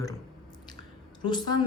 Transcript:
Ruhsal.